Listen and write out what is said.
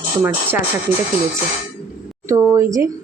তোমার চা ছাঁকনিটা কিনেছে। তো এই যে।